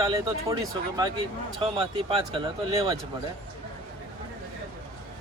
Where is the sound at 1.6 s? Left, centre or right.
Centre.